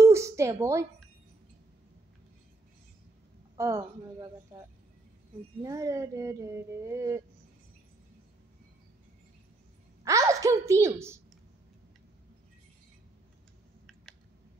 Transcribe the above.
There, boy. Oh, I about that. I was confused.